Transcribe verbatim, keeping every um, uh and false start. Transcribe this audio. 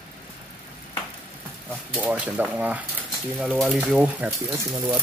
À, bộ chuyển động uh, Shimano Alivio, ngạt đĩa Shimano.